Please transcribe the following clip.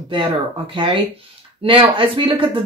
better, okay? Now, as we look at the